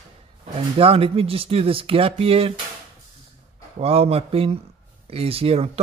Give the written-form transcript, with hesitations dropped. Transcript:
And down. Let me just do this gap here while my pen is here on top.